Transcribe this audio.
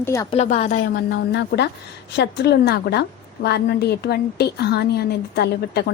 అప్పుల బాధ ఏమన్నా ఉన్నా కూడా, శత్రులు ఉన్నా కూడా వారి నుండి ఎటువంటి హాని అనేది తలపెట్టకుండా.